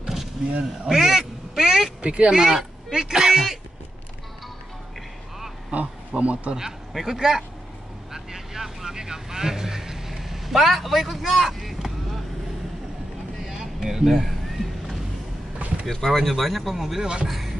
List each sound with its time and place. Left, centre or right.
0.0 s a sound: centre
0.8 s quack: centre
2.0 s speech: right
2.3 s speech: centre
5.7 s speech: right
6.9 s speech: centre
8.1 s vehicle: centre
13.4 s a sound: centre
15.9 s speech: centre
17.3 s music: centre